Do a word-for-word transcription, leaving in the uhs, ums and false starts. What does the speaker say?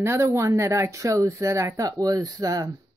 Another one that I chose that I thought was uh,